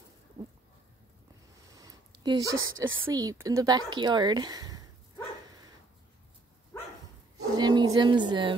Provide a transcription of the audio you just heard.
He's just asleep in the backyard. Zimmy Zim Zim.